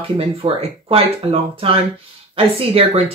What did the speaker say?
Document for quite a long time. I see they're going to